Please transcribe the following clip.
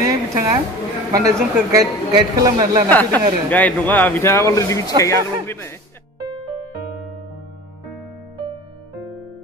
बिथाङा माने जोंखौ गाइड खालामनानै लाना फैदों आरो। गाइड नङा, बिथाङा अलरेडि मिथिखायो आगोलाव फैनाय।